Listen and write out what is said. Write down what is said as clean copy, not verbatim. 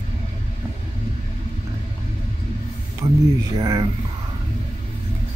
Подъезжаем.